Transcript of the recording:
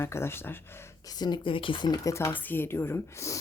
Arkadaşlar. Kesinlikle ve kesinlikle tavsiye ediyorum.